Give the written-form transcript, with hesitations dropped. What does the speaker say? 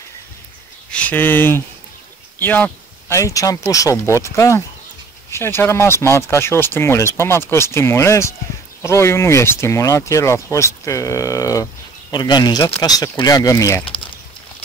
Și aici am pus o botcă și aici a rămas matca și o stimulez. Pe matcă o stimulez, roiul nu e stimulat, el a fost organizat ca să culeagă miere.